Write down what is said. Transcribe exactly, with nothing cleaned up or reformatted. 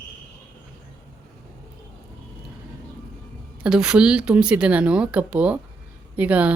ಅದು ಫುಲ್ ತುಂಬಿಸಿದ್ದೆ ನಾನು ಕಪ್ಪು. ಈಗ.